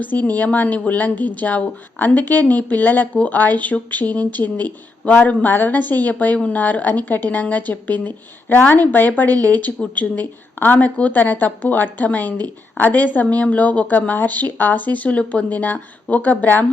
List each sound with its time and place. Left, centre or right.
0.0 s a woman's voice: left